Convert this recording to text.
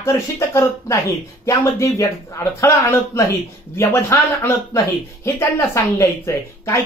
आकर्षित करत नाहीत, त्यामध्ये अडथळा आणत नाहीत, व्यवधान आणत नाहीत, हे त्यांना सांगायचंय. काय?